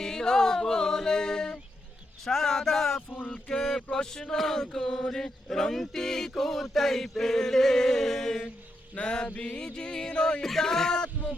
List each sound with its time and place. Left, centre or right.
0.0 s music: centre
2.2 s speech: centre
3.5 s a sound: centre
3.9 s chant: centre
9.0 s music: left
9.2 s music: left
10.4 s chant: centre